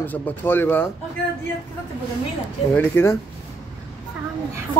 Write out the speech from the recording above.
ظبطها لي بقى. كده ديت كده تبقى جميلة كده. وريني كده. عامل.